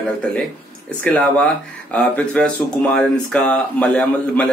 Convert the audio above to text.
तले। इसके अलावा पृथ्वीराज सुकुमारन इसका मलयालम।